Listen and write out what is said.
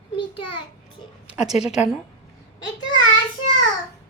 মিঠা আছে। আচ্ছা, এটা টানো। একটু আসো।